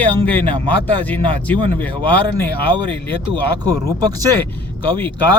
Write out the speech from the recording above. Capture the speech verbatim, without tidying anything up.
અંગેના માતાજીના જીવન વ્યવહારને આવરી લેતું આખું રૂપક છે. કવિ.